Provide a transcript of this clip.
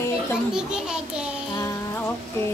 Ah, okay.